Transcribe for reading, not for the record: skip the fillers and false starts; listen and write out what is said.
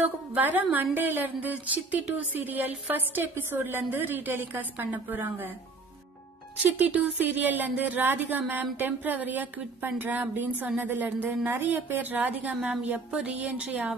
வர மண்டேல இருந்து சித்தி 2 சீரியல் ஃபர்ஸ்ட் எபிசோட்ல இருந்து ரீடெலிகாஸ்ட் பண்ண போறாங்க. சித்தி 2 சீரியல்ல இருந்து ராதிகா மேம் டெம்பரவரியா குவிட் பண்றேன் அப்படின்னு சொன்னதுல இருந்து நிறைய பேர் ராதிகா மேம் எப்போ ரீஎன்ட்ரி.